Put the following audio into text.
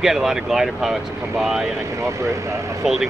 Get a lot of glider pilots to come by, and I can offer a folding